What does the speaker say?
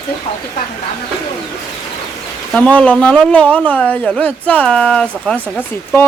Nag hmo los nag loj loj no yam lub txaj xam qhov xeem kab xis to.